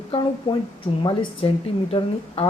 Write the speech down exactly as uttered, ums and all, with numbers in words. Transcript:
એકાણું પોઈન્ટ ચુમ્માલીસ સેન્ટીમીટરની.